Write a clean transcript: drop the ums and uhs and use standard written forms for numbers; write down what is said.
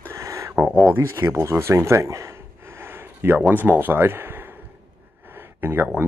Well, all these cables are the same thing. You got one small side, and you got one